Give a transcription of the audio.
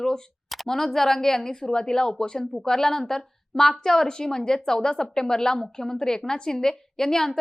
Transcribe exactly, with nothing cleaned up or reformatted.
रोष. मनोज जरांगे यांनी सुरुवातीला उपोषण पुकारल्यानंतर मागच्या वर्षी म्हणजे चौदा सप्टेंबरला मुख्यमंत्री एकनाथ शिंदे यांनी.